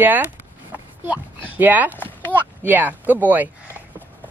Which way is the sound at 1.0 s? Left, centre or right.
Right.